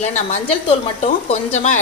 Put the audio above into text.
நான் மஞ்சள் தூள் மட்டும் கொஞ்சமாக.